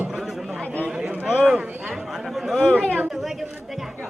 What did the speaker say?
అది.